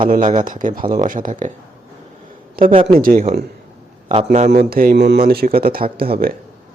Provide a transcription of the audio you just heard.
ভালো লাগা থাকে, ভালোবাসা থাকে। তবে আপনি যেই হন, আপনার মধ্যে এই মন মানসিকতা থাকতে হবে।